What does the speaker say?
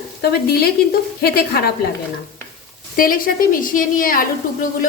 তবে দিলে কিন্তু খেতে খারাপ লাগে না। তেলের সাথে মিশিয়ে নিয়ে আলুর টুকরোগুলো।